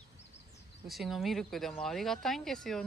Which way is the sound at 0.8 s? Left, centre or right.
Centre.